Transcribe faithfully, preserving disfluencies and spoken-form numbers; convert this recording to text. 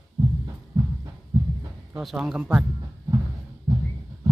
Tos soang keempat.